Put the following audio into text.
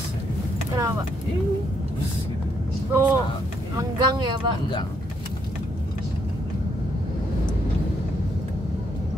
Kenapa? Bus gitu. Oh, lenggang ya, Pak? Lenggang.